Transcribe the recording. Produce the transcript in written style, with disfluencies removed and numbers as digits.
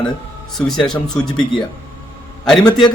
സുവിശേഷം സൂചിപ്പിക്കുക. അരിമത്തിയ.